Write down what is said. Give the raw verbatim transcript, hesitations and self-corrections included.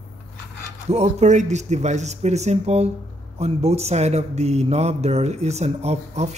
To operate this device is pretty simple. On both sides of the knob there is an off-off.